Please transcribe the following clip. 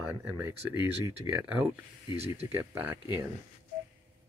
And makes it easy to get out, easy to get back in.